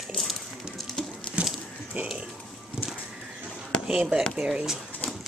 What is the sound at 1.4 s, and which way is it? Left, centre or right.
Dog, right.